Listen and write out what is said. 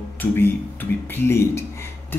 to be played.